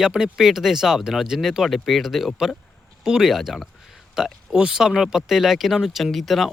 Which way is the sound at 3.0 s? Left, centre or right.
Centre.